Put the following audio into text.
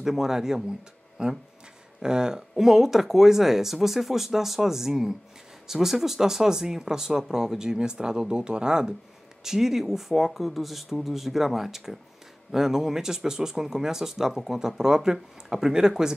Demoraria muito, né? Uma outra coisa é, se você for estudar sozinho, se você for estudar sozinho para a sua prova de mestrado ou doutorado, tire o foco dos estudos de gramática, né? Normalmente as pessoas, quando começam a estudar por conta própria, a primeira coisa